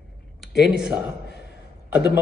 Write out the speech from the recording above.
ඒ නිසා අද.